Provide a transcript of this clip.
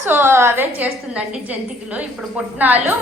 So అవే చేస్తుందండి జంతికలు. ఇప్పుడు పుట్నాలు.